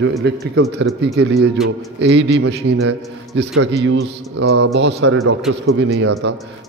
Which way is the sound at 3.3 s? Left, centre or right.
Right.